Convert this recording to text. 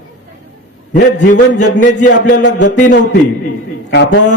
हे जीवन जगण्याची आपल्याला गती नव्हती. आपण.